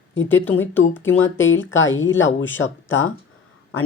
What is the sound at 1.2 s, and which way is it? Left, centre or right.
Speech, left.